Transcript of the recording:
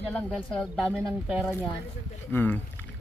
Niya lang dahil sa dami ng pera niya.